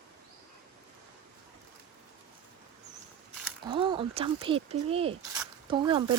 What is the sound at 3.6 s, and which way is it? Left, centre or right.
Speech, centre.